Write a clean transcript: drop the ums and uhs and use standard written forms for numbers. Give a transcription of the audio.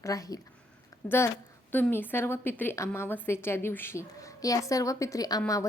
राहील. जर तुम्ही सर्व पितृ अमावस्येच्या दिवशी या सर्व पितृ अमावस्येच्या.